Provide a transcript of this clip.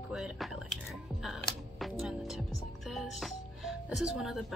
Liquid eyeliner, and the tip is like this. This is one of the